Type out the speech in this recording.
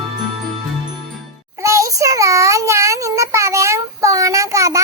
Praise the Lord. ഞാൻ ഇന്ന് പറയാൻ പോണ കഥ.